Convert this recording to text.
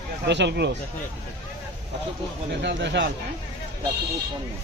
দেশাল cross. দেশাল দেশাল।